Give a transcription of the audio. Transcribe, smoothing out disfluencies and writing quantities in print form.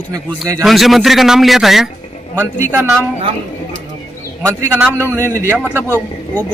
में घुस गए। कौन से मंत्री का नाम लिया था ये? मंत्री का नाम उन्होंने नहीं लिया, मतलब वो।